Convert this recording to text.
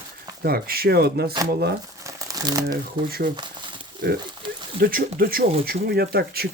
Так, ще одна смола. Хочу. До чого? Чому я так чекаю?